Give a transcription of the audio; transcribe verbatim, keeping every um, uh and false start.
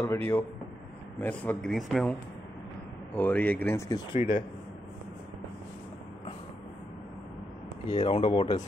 Video. मैं इस वक्त ग्रीन्स में हूँ और ये ग्रीन्स की स्ट्रीट है। ये राउंड अबाउट है।